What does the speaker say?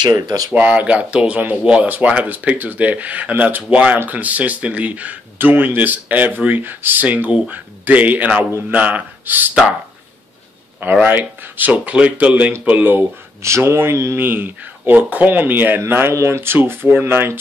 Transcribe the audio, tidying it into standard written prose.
Shirt. That's why I got those on the wall. That's why I have his pictures there. And that's why I'm consistently doing this every single day, and I will not stop. All right? So click the link below. Join me or call me at 912-492.